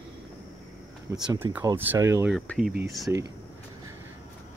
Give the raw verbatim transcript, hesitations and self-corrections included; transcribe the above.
With something called cellular P V C.